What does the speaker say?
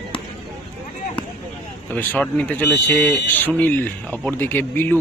তবে শট নিতে চলেছে সুনীল, অপরদিকে বিলু।